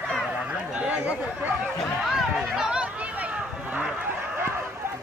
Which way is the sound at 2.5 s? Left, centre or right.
Centre.